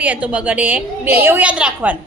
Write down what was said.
તો બગડે બે, એવું યાદ રાખવાનું.